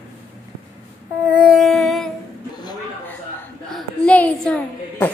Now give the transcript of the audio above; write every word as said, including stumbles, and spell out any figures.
Laser.